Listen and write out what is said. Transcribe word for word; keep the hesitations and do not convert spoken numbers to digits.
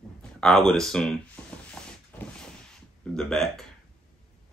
I would assume the back.